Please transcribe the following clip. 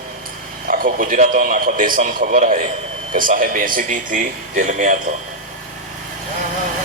આખો ગુજરાતોન, આખો દેશોન ખબર હે કે સાહેબ 80 દી થી જેલ में હતો.